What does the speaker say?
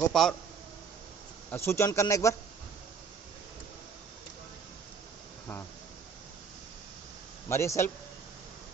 Power switch on करना एक बार। हाँ, मारिए सेल्फ।